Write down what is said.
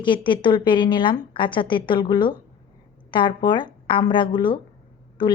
তেঁতুল পেরে নিলাম, কাঁচা তেঁতুলগুলো, তারপর আমড়াগুলো তুলে।